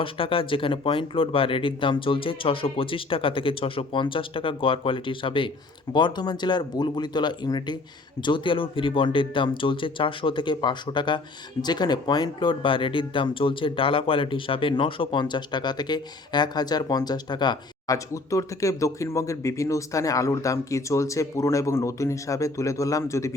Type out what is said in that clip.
10 টাকা, যেখানে point load বা রেডির দাম চলছে 625 টাকা থেকে 650 টাকা গড় কোয়ালিটি হিসাবে। বর্ধমান জেলার বুলবুলিতলা ইউনিটে জ্যোতি আলুর ফ্রি বন্ডের দাম চলছে 400 থেকে 500 টাকা, যেখানে পয়েন্ট লোড বা রেডির দাম চলছে ডালা কোয়ালিটি হিসাবে 950 টাকা থেকে 1050 টাকা। আজ উত্তর থেকে দক্ষিণবঙ্গের বিভিন্ন স্থানে আলুর দাম কী চলছে পুরনো এবং নতুন হিসাবে তুলে ধরলাম। যদি